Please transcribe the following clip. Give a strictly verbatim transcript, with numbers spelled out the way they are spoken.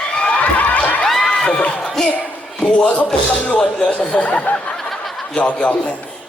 นี่ผัวเขาเป็นตำรวจเลย หยอกหยอกแม่